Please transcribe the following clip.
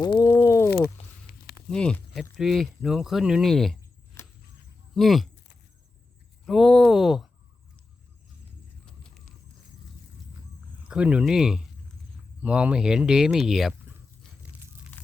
อ้ นี่ FC ดูขึ้นอยู่นี่ นี่ โอ้ ขึ้นอยู่นี่ มองไม่เห็นดีไม่เหยียบ